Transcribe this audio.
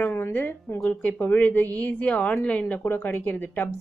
வந்து உங்களுக்கு இப்போ விழுது ஈஸியாக ஆன்லைனில் கூட கிடைக்கிறது. டப்ஸ்.